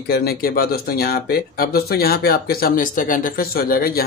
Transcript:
करने के बाद दोस्तों यहाँ पे अब दोस्तों यहाँ पे आपके सामने इस तरह का इंटरफेस हो जाएगा।